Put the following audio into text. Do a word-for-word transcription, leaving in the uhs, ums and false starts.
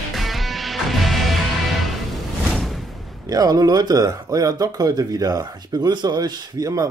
Ja, hallo Leute, euer Doc heute wieder. Ich begrüße euch wie immer.